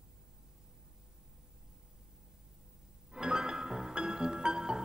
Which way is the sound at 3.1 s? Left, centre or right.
Centre.